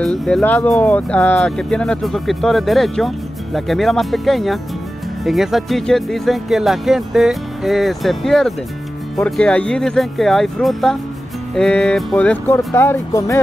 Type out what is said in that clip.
Del lado que tienen nuestros suscriptores derecho, la que mira más pequeña, en esa chiche dicen que la gente se pierde, porque allí dicen que hay fruta, podés cortar y comer.